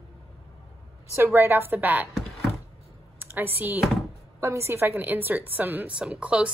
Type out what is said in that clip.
So right off the bat, I see, let me see if I can insert some close.